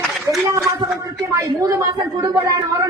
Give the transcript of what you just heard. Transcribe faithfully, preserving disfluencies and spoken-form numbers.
എല്ലാ മാസവും കൃത്യമായി മൂന്ന് മാസം കൂടുമ്പോഴാണ് ഓരോ.